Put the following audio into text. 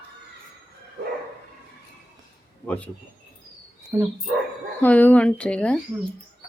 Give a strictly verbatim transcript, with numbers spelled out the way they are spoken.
ಹೊರಗೆ ಹೊಂಟ್ರಿ ಈಗ.